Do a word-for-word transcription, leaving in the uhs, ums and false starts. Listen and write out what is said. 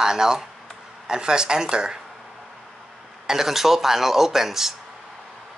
Panel and press enter, and the control panel opens.